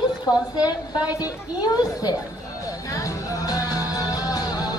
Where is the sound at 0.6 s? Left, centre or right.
Left.